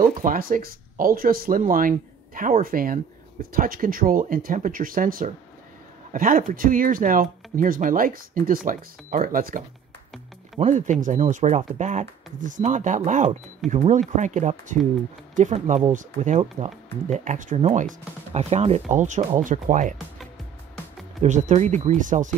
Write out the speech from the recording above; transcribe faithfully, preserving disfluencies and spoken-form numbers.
Classics Ultra Slimline Tower Fan with touch control and temperature sensor. I've had it for two years now, and here's my likes and dislikes. All right, let's go. One of the things I noticed right off the bat is it's not that loud. You can really crank it up to different levels without the, the extra noise. I found it ultra, ultra quiet. There's a thirty degree Celsius.